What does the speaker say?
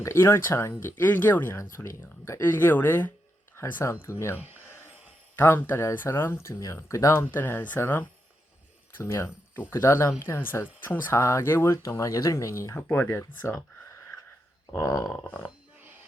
그러니까 1월차라는 게 1개월이라는 소리예요. 그러니까 1개월에 할 사람 2명, 다음 달에 할 사람 2명, 그 다음 달에 할 사람 2명, 또 그 다음 달에 할 사람, 총 4개월 동안 8명이 확보가 되어서.